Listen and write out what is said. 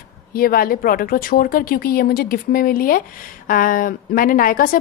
ये वाले प्रोडक्ट को छोड़कर, क्योंकि ये मुझे गिफ्ट में मिली है। मैंने नायका से।